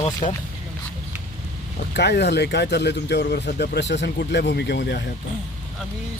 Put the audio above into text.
नमस्कार. काय झालंय, काय चाललंय तुमच्याबरोबर सध्या? प्रशासन कुठल्या भूमिकेमध्ये आहे आता? आम्ही